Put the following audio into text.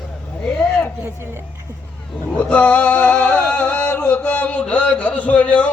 રોતા રોતા મુઢ ઘર છોડ્યો.